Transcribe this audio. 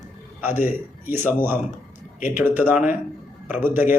അത് ഈ സമൂഹം ഏറ്റെടുത്തതാണ്. പ്രബുദ്ധ.